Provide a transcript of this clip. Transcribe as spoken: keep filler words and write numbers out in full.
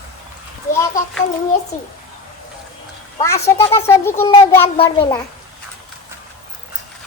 Bag একটা নিয়েছি, পাঁচশো টাকা সবজি কিনলেও ব্যাগ ভরবে না।